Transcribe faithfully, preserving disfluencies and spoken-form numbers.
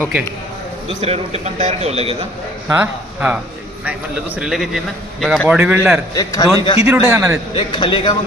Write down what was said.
Okay. दुसरे रोटी पण तयार ठेवलं लगेच हा? हां हां. नाही म्हणलं, दुसरी लगेच येईल ना. बघा, बॉडी बिल्डर. एक खाली का- दोन किती रोट्या खाणार आहेत? एक खाली का मग.